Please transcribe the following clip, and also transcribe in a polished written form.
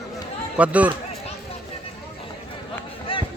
কতদূর?